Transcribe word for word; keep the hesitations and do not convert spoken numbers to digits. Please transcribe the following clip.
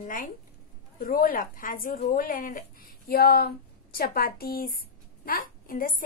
Line, roll up as you roll in your chapatis na, in the